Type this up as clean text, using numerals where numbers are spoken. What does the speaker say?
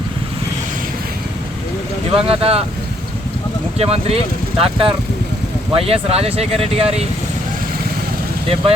దివంగత ముఖ్యమంత్రి doctor YS Rajasekhara Reddy గారి 70.